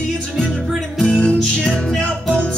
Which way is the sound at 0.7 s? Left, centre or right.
Centre.